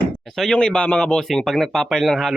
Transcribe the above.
So yung iba mga bossing, pag nagpapile ng hollow